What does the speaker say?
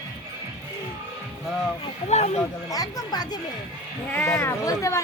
একদম বাজে মেয়ে। হ্যাঁ, বলতে পারে।